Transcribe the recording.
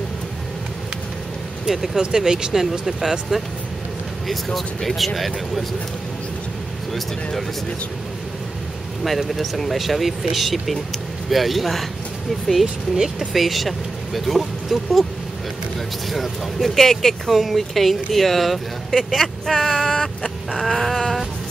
Ja, da kannst du wegschneiden, was nicht passt, ne? Das kannst du komplett schneiden, alles. So ist digitalisiert. Mei, da würde ich sagen, mei, schau, wie fesch ich bin. Wer, ich? Wie fesch, ich bin echt ein Fescher. Wer, du? Du? Ja, du bleibst in einer Traum. Geh, geh, komm, ich kenn dich ja. Ja.